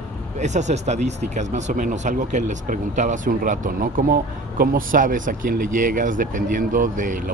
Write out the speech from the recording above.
Esas estadísticas, más o menos, algo que les preguntaba hace un rato, ¿no? ¿Cómo sabes a quién le llegas dependiendo de la